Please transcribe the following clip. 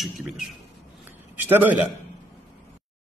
Gibidir. İşte böyle.